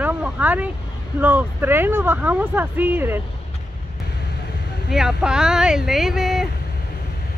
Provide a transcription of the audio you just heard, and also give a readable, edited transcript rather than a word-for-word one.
A mojar y los tres nos bajamos así, miren. Mi papá, el David.